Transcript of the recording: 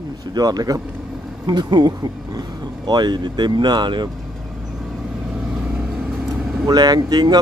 สุดยอดเลยครับ ดู อ้อยนี่เต็มหน้าเลยครับ แรงจริงครับ